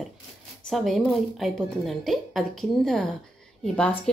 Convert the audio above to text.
So అవి ఏమో అయిపోతుందంటే అది కింద ఈ బాస్కెట్.